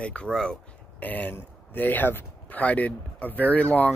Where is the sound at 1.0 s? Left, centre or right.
Left.